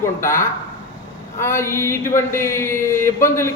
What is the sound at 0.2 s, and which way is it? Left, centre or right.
Speech, centre.